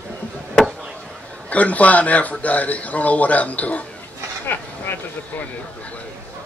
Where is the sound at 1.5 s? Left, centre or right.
Left.